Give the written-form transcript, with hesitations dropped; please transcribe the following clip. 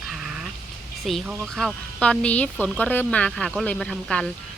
คะสีเขาก็เข้า ตอนนี้ฝนก็เริ่มมาค่ะ ก็เลยมาทำการ